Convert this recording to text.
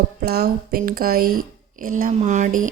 ಹಪ್ಪಳ, ಉಪ್ಪಿನಕಾಯಿ ಎಲ್ಲ ಮಾಡಿ.